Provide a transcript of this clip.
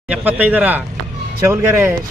75ರ ಚೌಲ್ಗೆರೆ.